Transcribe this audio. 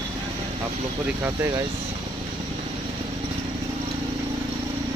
आप लोग को दिखाते हैं गाइस।